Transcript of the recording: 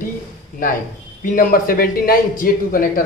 Pin number 79 J2 connector.